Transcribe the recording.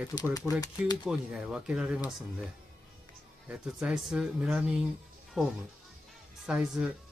これ9個にね、分けられますんで、座椅子メラミンフォーム、サイズ。